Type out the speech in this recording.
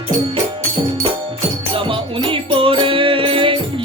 जमाउनी पोरे.